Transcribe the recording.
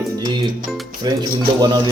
जी French window बनवली.